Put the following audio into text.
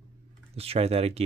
Let's try that again.